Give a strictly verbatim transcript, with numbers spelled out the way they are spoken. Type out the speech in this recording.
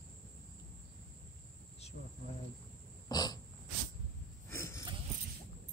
Sure.